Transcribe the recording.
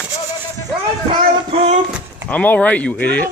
Run, Tyler Poop! I'm all right, you idiot.